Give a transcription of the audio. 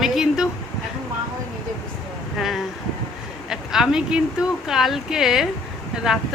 আমি কিন্তু এখন মা হয়ে নিজে বুঝতে পারবে। হ্যাঁ, আমি কিন্তু কালকে রাত্রে।